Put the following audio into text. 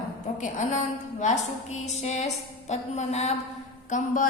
તો કે અનંત, વાસુકી, શેષ, પદ્મનાભ, કંબલ.